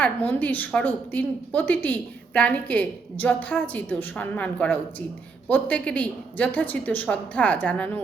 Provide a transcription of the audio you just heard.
মন্দির স্বরূপ প্রতিটি প্রাণীকে যথাোচিত সম্মান করা উচিত, প্রত্যেকেরই যথোচিত শ্রদ্ধা জানানো।